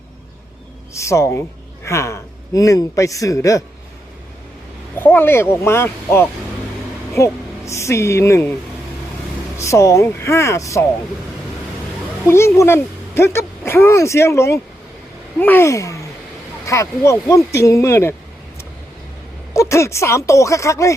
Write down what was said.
251 ไปซื้อเด้อ พอเลขออกมาออก 641 252 ผู้หญิงผู้นั้นถึงกับฮ้องเสียงหลง แม่ ถ้ากูเว้าความจริงมื้อเนี่ย กูถืกสามโตคักๆ เลย